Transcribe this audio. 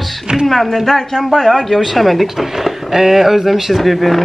Bilmem ne derken bayağı görüşemedik. Özlemişiz birbirimizi.